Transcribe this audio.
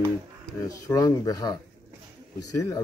চোৰাং বেহা হৈছিল।